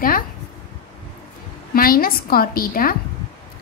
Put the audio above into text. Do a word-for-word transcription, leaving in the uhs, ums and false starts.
Minus cot theta.